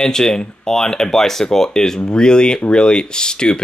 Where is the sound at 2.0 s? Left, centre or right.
Left.